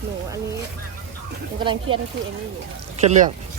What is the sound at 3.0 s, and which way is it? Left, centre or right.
Speech, centre.